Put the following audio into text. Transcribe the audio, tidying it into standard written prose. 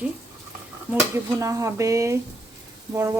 মুরগি ভুনা হবে, বড়।